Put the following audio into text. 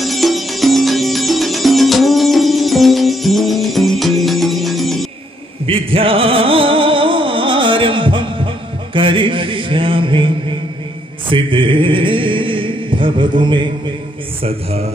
വിദ്യാരംഭം കരിഷ്യാമി സിദ്ധി ഭവതു may സദാ.